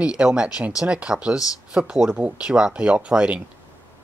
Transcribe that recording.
Elmatch antenna couplers for portable QRP operating.